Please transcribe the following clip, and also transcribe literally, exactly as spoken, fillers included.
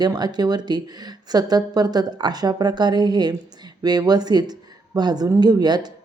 आचेवरती सतत परतत अशा प्रकारे हे व्यवस्थित भाजून घेऊयात.